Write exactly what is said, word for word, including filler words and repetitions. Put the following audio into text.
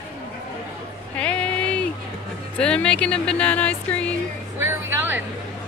Hey! So they're making a banana ice cream. Where are we going?